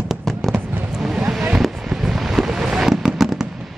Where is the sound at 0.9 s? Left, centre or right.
Centre.